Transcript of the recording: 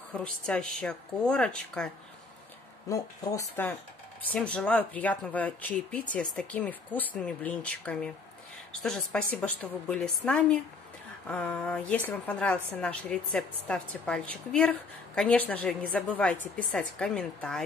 Хрустящая корочка. Ну, просто всем желаю приятного чаепития с такими вкусными блинчиками. Что же, спасибо, что вы были с нами. Если вам понравился наш рецепт, ставьте пальчик вверх. Конечно же, не забывайте писать комментарии.